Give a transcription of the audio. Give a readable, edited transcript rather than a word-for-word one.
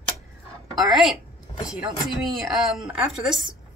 All right, if you don't see me after this,